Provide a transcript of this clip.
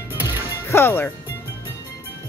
Color.